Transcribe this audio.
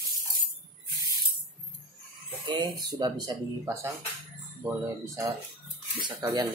Oke, sudah bisa dipasang. Boleh bisa kalian.